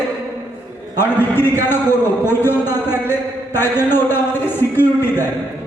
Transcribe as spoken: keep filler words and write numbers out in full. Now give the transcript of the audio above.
আমরা বিক্রি কেন করবো প্রয়োজন না থাকলে? তাই জন্য ওটা আমাদেরকে সিকিউরিটি দেয়।